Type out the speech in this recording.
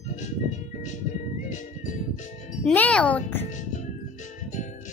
Milk.